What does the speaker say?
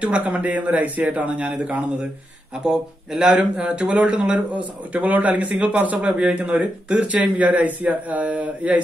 ഏറ്റവും റെക്കമെൻഡ് ചെയ്യുന്ന ഒരു IC ആയിട്ടാണ് ഞാനിത് കാണുന്നത്. അപ്പോൾ എല്ലാവരും 12 വോൾട്ട് എന്നുള്ളൊരു 12 വോൾട്ട് അല്ലെങ്കിൽ single power supply ഉപയോഗിക്കുന്നവർ തീർച്ചയായും ഈ IC.